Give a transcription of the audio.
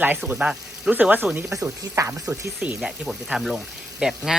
ลายสูตรมากรู้สึกว่าสูตรนี้จะเป็นสูตรที่3เป็นสูตรที่4เนี่ยที่ผมจะทำลงแบบง่าย